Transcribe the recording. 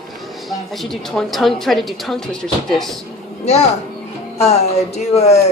I should do try to do tongue twisters with this. Yeah. Do a.